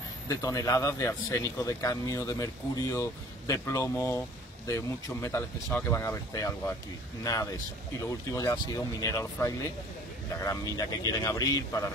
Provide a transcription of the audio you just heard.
De toneladas de arsénico, de cadmio, de mercurio, de plomo, de muchos metales pesados que van a verter algo aquí. Nada de eso. Y lo último ya ha sido Minera Los Frailes, la gran mina que quieren abrir para